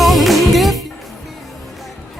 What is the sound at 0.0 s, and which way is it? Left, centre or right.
Music, centre.